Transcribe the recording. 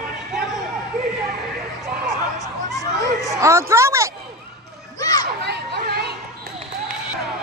Oh, throw it!